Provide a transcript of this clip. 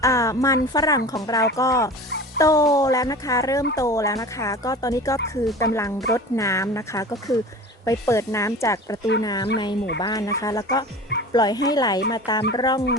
มันฝรั่งของเราก็โตแล้วนะคะ เริ่มโตแล้วนะคะ ก็ตอนนี้ก็คือกำลังรดน้ำนะคะ ก็คือไปเปิดน้ำจากประตูน้ำในหมู่บ้านนะคะ แล้วก็ปล่อยให้ไหลมาตามร่อง